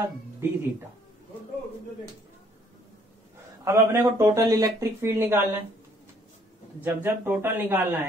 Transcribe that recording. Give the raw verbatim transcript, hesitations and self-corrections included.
D theta. अब अपने को total electric field निकालना है। जब जब टोटल निकालना है।